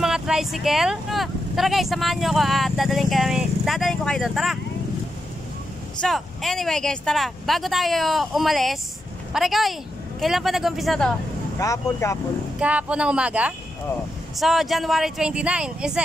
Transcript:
Mga tricycle. Tara guys, samahan nyo ako at dadalhin ko kayo doon. Tara! So, anyway guys, tara. Bago tayo umalis, pare koy, kailan pa nag-umpisa to? Kahapon, kahapon. Kahapon ng umaga? Oo. So, January 29, is it?